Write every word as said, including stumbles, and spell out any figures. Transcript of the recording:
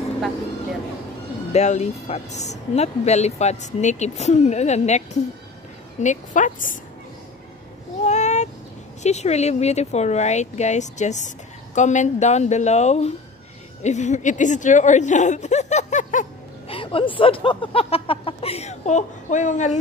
Bakit belly? Belly fats. Not belly fats. Neck, neck, neck fats. What? She's really beautiful, right, guys? Just comment down below if it is true or not. Unsa daw? Oh, uy, mga.